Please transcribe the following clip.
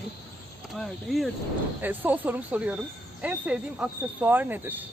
Ayakta iyi. Evet, son sorumu soruyorum. En sevdiğim aksesuar nedir?